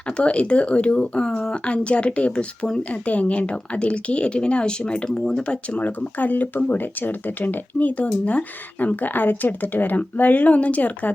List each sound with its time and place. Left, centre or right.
0.2 s a woman's voice: left
5.8 s speech: left